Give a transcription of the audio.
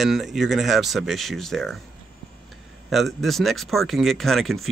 you're going to have some issues there. Now, this next part can get kind of confusing.